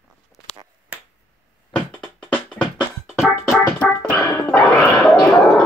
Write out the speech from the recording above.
(no speech)